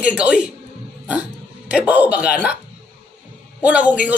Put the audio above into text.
Kay ka, uy. Ha? Kay bao ba ka na? Una kong gingon.